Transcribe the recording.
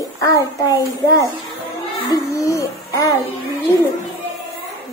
R tiger, B E R green.